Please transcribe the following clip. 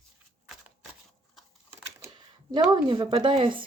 Для овнів випадає.